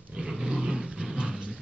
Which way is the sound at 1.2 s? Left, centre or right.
Right.